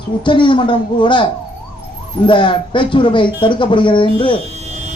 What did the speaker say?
உச்சநீதிமன்றம் கூட இந்த பேச்சுரிமை தடுக்கப்படுகிறது என்று.